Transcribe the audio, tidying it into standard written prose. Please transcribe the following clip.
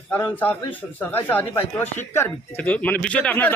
কারণ সরকারি চাকরি পাইতো শিক্ষার ভিত্তিতে। তো মানে বিষয়টা আপনার।